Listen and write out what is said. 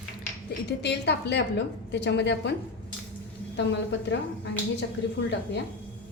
तर इथे तेल तापलं आहे आपलं, त्याच्यामध्ये आपण तमालपत्र आणि हे चक्री फूल टाकूया.